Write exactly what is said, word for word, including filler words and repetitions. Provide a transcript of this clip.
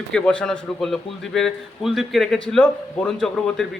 কে বসানো শুরু করলো। কুলদীপের কুলদীপকে রেখেছিল বরুণ চক্রবর্তীর।